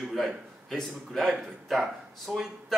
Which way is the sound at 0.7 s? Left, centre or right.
Centre.